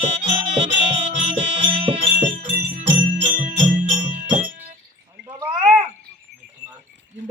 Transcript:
ஆண்டவா. இந்த.